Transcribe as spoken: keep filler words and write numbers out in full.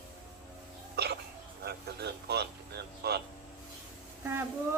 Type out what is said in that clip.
เจริญพรเจริญพร ค่ะปู